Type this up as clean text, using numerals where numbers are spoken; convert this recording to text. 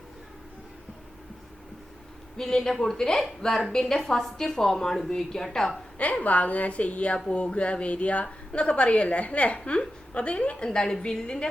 വില്ലിന്റെ കൂട്ടത്തിൽ വെർബിന്റെ ഫസ്റ്റ് ഫോമാണ് ഉപയോഗിക്കുക കേട്ടോ. വാങ്ങുക, ചെയ്യുക, പോകുക, വരിക എന്നൊക്കെ പറയുമല്ലേ, അല്ലേ? അതിന് എന്താണ്? വില്ലിന്റെ.